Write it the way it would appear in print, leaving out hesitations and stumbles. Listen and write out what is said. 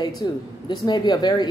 Too. This may be a very